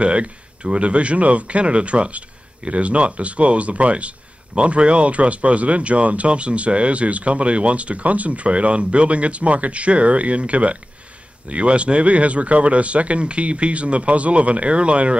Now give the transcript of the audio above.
Winnipeg to a division of Canada Trust. It has not disclosed the price. Montreal Trust President John Thompson says his company wants to concentrate on building its market share in Quebec. The U.S. Navy has recovered a second key piece in the puzzle of an airliner.